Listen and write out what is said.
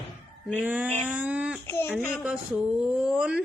1 อันนี้ก็ 0